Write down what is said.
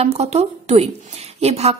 কত? 2। এই ভাগ।